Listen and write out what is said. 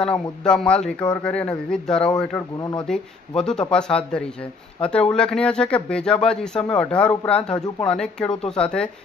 મુદ્દામાલ રિકવર કરી અને વિવિધ ધારાઓ હેઠળ ગુનો નોંધી વધુ તપાસ હાથ ધરી છે. અત્રે ઉલ્લેખનીય છે કે ભેજાબાજ ઈસમે 18 ઉપરાંત હજુ પણ અનેક ખેડૂતો સાથે